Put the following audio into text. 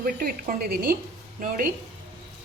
ಬಿಟ್ಟು ಇಟ್ಕೊಂಡಿದ್ದೀನಿ ನೋಡಿ.